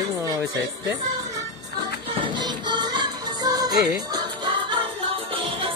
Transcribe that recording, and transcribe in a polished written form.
197 e.